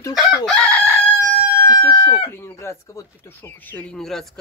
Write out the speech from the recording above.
Петушок. Петушок ленинградская. Вот петушок еще ленинградская.